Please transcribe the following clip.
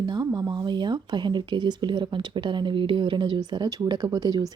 మా మామయ్య 500 kgs పులిహోర పంచిపెట్టారనే video ఎవరైనా చూసారా? చూడకపోతే చూసి.